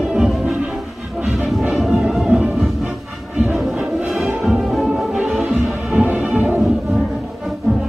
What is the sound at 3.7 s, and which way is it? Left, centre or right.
Music, centre.